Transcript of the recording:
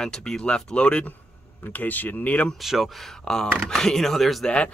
To be left loaded in case you need them. So, you know, there's that.